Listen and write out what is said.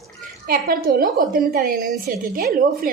Pepper தூளும் கொத்தமல்லி தழையும் சேர்த்துட்டு லோ ஃப்ளேம்.